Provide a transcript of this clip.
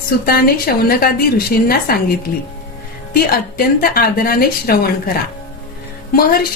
सुताने शौनकादी ऋषींना सांगितली. ती अत्यंत आदराने श्रवण करा. महर्षी.